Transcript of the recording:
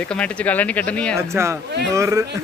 Comment च गालां नहीं कड्ढनी ऐ। अच्छा, और?